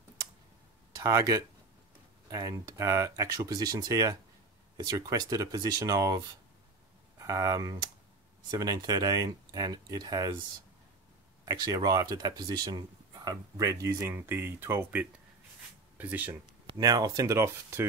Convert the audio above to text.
Target and actual positions here. It's requested a position of 1713, and it has actually arrived at that position read using the 12-bit position. Now I'll send it off to